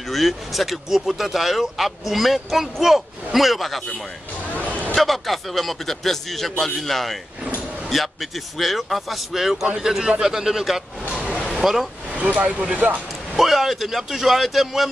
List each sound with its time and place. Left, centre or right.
0.1 s speech: centre
4.9 s a man's voice: centre
12.1 s vehicle: right
13.3 s speech: centre